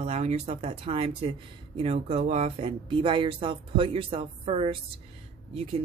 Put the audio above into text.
Allowing yourself that time to, you know, go off and be by yourself, put yourself first. You can